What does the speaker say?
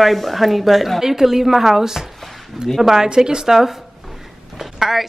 Sorry, honey, but you can leave my house. Bye-bye. Take your stuff. All right.